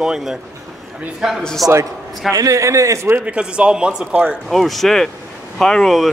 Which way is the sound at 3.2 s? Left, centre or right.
Centre.